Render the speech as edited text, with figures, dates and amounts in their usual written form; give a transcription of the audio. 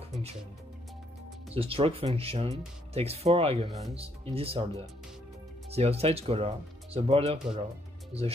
Function. The stroke function takes four arguments in this order: the outside color, the border color, the